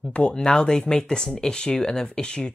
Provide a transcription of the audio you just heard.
But now they've made this an issue and have issued